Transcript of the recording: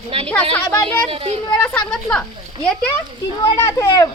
त्या साहेबाले तीन वेळा सांगितलं, येते तीन वेळा ते.